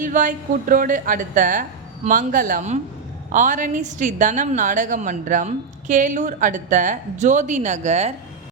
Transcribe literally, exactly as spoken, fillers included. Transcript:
நெல்வாய் கூட்ரோடு அடுத்த மங்கலம், ஆரணி ஸ்ரீ தனம் நாடக மன்றம், கேளூர் அடுத்த ஜோதி நகர்.